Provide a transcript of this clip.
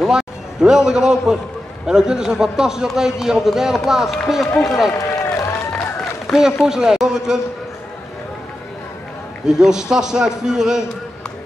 Geweldige loper. En ook dit is een fantastische atleet hier op de derde plaats. Peer Voeselek. Peer Voeselek. Michiel Stassen uit Vuren.